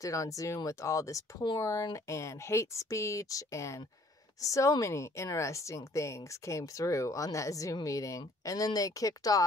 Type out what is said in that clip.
on Zoom with all this porn and hate speech, and so many interesting things came through on that Zoom meeting. And then they kicked off.